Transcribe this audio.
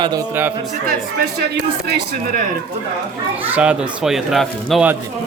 Shadow trafił Znaczy ten swoje. Special Illustration Rare. Shadow swoje trafił. No ładnie.